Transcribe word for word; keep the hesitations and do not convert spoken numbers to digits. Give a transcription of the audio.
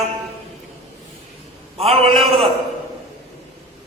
ಬಹಳ ಒಳ್ಳೆಯವ್ರದ.